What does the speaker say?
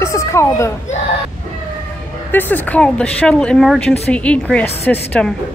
This is called the Shuttle Emergency Egress System.